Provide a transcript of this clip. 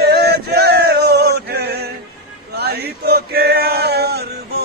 যে ওঠে তাই তোকে আর।